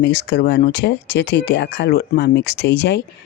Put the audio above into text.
Mix કરવાનું છે, જેથી તે આખા લોટમાં મિક્સ થઈ જાય.